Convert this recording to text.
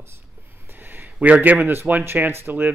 We are given this one chance to live.